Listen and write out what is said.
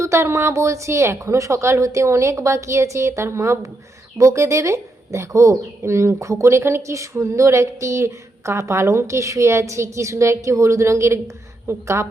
তার মা বলছে এখনও সকাল হতে অনেক বাকি আছে, তার মা বকে দেবে। দেখো খোকন এখানে কি সুন্দর একটি পালঙ্কে শুয়ে আছে, কি সুন্দর একটি হলুদ রঙের।